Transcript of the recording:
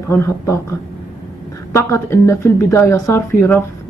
هالطاقة، طاقة إن في البداية صار في رفض.